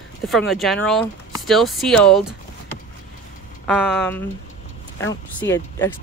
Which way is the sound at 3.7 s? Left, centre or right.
Centre.